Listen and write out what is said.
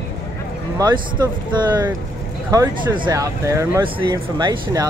Most of the coaches out there and most of the information out